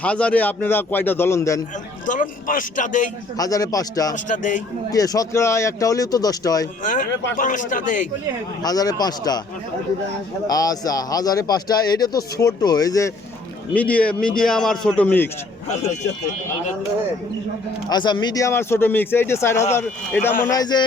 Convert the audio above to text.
হাজারে আপনারা কয়টা দলন দেন? দলন 5টা দেই। হাজারে 5টা? 5টা দেই। কে শতকরা একটা হলেও তো 10টা হয়। হ্যাঁ, 5টা দেই। হাজারে 5টা। আচ্ছা, হাজারে 5টা। এটা তো ছোট, এই যে মিডিয়াম আর ছোট মিক্সড। আচ্ছা, মিডিয়াম আর ছোট মিক্স, এইটা 4000। এটা মনে হয় যে।